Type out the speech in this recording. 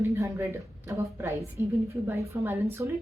1700 above price. Even if you buy from Allen Solly,